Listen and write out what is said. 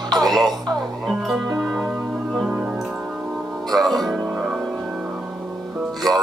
Hello. You